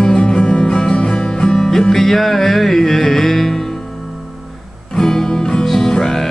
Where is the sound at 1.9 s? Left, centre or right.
Centre.